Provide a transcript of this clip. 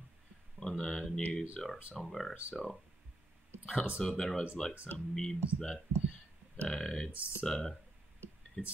on the news or somewhere. So also there was like some memes that it's